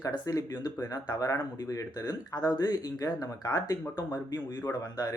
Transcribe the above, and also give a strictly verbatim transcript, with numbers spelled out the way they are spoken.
கடைசியில் இப்படி வந்து பார்த்தீங்கன்னா தவறான முடிவை எடுத்தாரு. அதாவது இங்கே நம்ம கார்த்திக் மட்டும் மறுபடியும் உயிரோட வந்தார்.